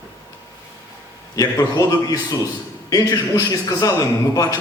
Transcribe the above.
Як проходив Ісус. Інші ж учні сказали йому: ми бачили.